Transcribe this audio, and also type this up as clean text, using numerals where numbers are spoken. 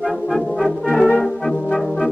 (no speech)